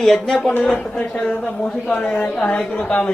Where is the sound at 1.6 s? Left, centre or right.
Centre.